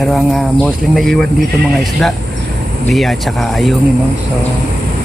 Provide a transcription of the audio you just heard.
Pero ang mostly naiwan dito mga isda, biya at saka ayungin, no? So